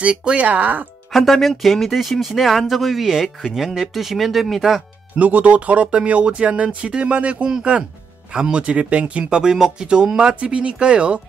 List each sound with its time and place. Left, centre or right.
0.0 s speech: right
1.1 s speech: centre
5.1 s speech: right